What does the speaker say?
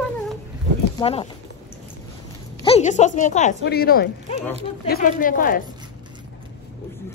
Why not? Hey, you're supposed to be in class. What are you doing? You're supposed to be in class.